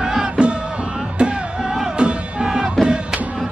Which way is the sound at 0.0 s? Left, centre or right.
Centre.